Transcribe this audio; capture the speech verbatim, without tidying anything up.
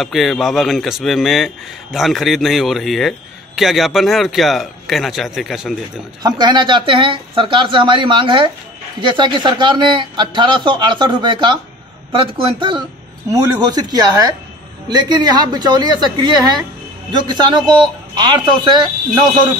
आपके बाबागंज कस्बे में धान खरीद नहीं हो रही है, क्या ज्ञापन है और क्या कहना चाहते हैं, क्या संदेश देना चाहते हैं? हम कहना चाहते हैं, सरकार से हमारी मांग है कि जैसा कि सरकार ने अट्ठारह सौ अड़सठ रुपये का प्रति क्विंटल मूल्य घोषित किया है, लेकिन यहाँ बिचौलिए सक्रिय हैं जो किसानों को आठ सौ से नौ सौ रुपये।